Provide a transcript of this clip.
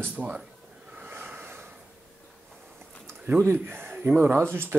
Stvari. Ljudi imaju različite